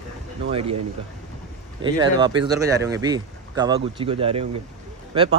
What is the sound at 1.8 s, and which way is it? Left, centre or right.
Speech, centre.